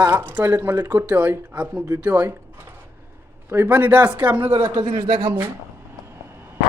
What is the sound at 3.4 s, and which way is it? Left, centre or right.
Speech, right.